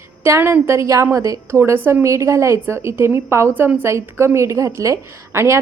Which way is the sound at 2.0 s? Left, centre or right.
Right.